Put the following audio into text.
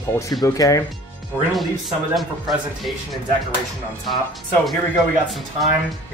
Poultry bouquet. We're gonna leave some of them for presentation and decoration on top. So here we go, we got some thyme.